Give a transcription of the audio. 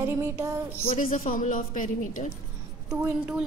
Perimeter. What is the formula of perimeter? 2 into